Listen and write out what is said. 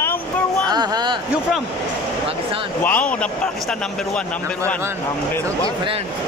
Number one. Aha. You from? Pakistan. Wow, Pakistan number one, number one. Number one. Friend.